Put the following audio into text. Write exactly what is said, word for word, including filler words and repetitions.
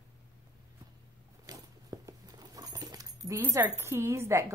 These are keys that go